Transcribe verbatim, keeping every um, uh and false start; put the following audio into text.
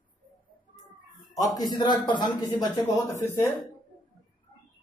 अब किसी तरह की परेशानी किसी बच्चे को हो तो फिर से।